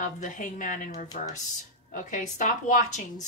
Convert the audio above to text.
Of the Hangman in reverse. Okay, stop watching.